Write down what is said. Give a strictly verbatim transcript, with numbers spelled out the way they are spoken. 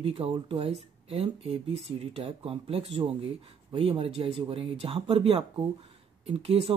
B का whole twice M A B C D type complex जो होंगे वही हमारे जी आई सी करेंगे। जहां पर भी आपको in case of.